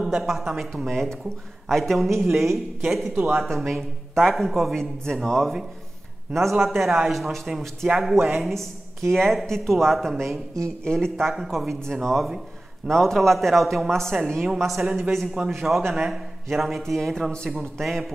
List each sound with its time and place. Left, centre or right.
0.0 s speech: centre
6.5 s speech: centre
11.2 s speech: centre